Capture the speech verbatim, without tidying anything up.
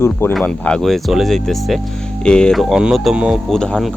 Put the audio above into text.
পরিমাণ ভাগ হয়ে চলে যাইতেছে। এর অন্যতম প্রধান।